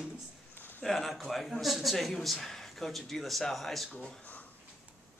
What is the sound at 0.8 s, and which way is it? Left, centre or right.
Speech, centre.